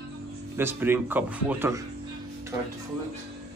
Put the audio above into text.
Let's bring cup of water. Try to fill it.